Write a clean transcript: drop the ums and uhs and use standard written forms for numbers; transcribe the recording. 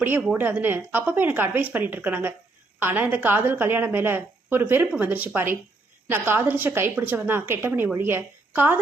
இப்படியே ஓடாதுன்னு அப்பப்ப எனக்கு அட்வைஸ் பண்ணிட்டு இருக்கிறாங்க. ஆனா இந்த காதல் கல்யாணம் மேல ஒரு வெறுப்பு வந்துருச்சு பாரி. நான் காதலிச்ச கைப்பிடிச்சவன் தான் கெட்டவனை ஒழிய காதல்.